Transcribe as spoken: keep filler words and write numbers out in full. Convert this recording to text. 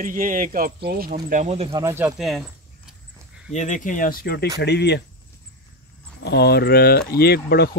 ये एक आपको हम डेमो दिखाना चाहते हैं। ये देखें, यहाँ सिक्योरिटी खड़ी हुई है और ये एक बड़ा।